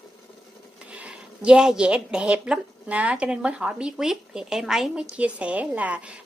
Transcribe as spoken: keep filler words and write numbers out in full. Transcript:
Da dẻ đẹp lắm đó, cho nên mới hỏi bí quyết. Thì em ấy mới chia sẻ là.